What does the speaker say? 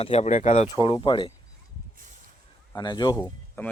આપણે એકાદો છોડ ઉપાડી અને જોવું. તમે.